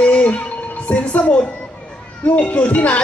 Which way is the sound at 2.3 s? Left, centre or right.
Left.